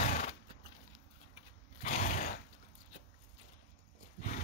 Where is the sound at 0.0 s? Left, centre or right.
Left.